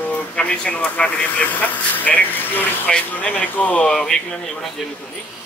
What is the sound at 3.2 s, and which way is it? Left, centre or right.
Speech, left.